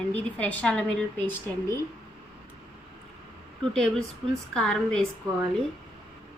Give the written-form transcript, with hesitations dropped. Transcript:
ఇది ఫ్రెష్ అల్లం వెల్లుల్లి పేస్ట్ అండి. 2 టేబుల్ స్పూన్స్ కారం వేసుకోవాలి.